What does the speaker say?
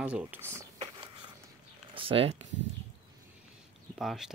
As outras, certo? Basta.